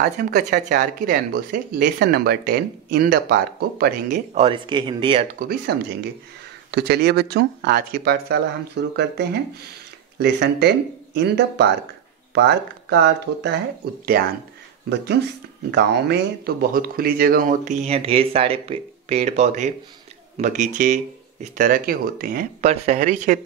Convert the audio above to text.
आज हम कक्षा 4 की रेनबो से lesson number 10 in the park को पढ़ेंगे और इसके हिंदी अर्थ को भी समझेंगे। तो चलिए बच्चों, आज की पाठशाला हम शुरू करते हैं। Lesson 10 in the park. Park का अर्थ होता है उद्यान। बच्चों, गांव में तो बहुत खुली जगह होती हैं, ढेर सारे पेड़ पौधे, बगीचे इस तरह के होते हैं, पर शहरी क्षेत्र।